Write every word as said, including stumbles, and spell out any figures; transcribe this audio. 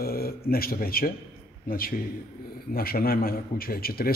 Nešto veće, znači naša najmanja kuća je četrdeset.